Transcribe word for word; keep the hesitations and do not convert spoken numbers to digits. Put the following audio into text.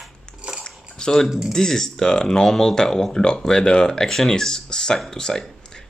So this is the normal type of walk the dog where the action is side to side.